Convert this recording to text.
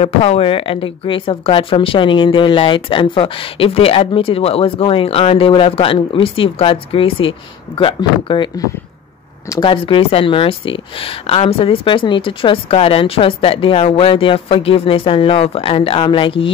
Power and the grace of God from shining in their light. And for if they admitted what was going on, they would have received God's grace and mercy. So this person need to trust God and trust that they are worthy of forgiveness and love, and like.